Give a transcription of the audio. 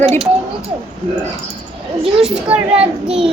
Juice করে।